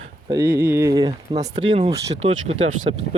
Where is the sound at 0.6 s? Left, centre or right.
Centre.